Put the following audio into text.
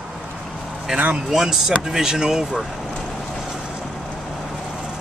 And I'm one subdivision over.